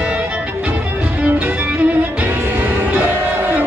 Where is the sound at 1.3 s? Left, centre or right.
Right.